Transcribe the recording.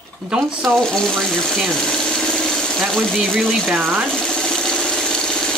Don't sew over your pin. That would be really bad.